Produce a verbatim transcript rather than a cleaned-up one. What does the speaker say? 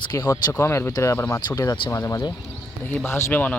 আজকে হচ্ছে কম, এর ভিতরে আবার মাছ ছুটে যাচ্ছে মাঝে মাঝে। দেখি ভাসবে মনে হয়।